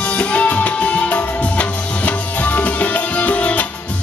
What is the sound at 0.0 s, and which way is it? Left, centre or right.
Music, left.